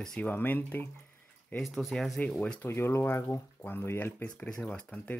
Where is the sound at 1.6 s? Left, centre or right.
Centre.